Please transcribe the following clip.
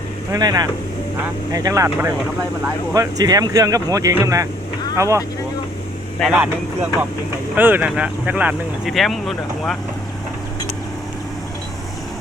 ข้างในน่ะ ฮะ ให้จักล้านบ่ได้บ่ กำไรมันหลายพวก เพราะสีแถมเครื่องกับหัวเก่งนำนะ เอาบ่ ได้ ล้านหนึ่งเครื่องบอกเพียงไหน เออ นั่นนะจักล้านหนึ่งสีแถมนู่นน่ะหัว